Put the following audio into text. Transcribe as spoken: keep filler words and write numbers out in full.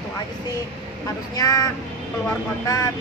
Itu aja sih, harusnya keluar kota.